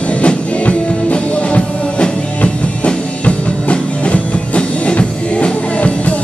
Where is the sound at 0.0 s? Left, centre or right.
Left.